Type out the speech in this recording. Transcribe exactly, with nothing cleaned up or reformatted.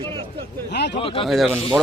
ওই দেখুন বড়।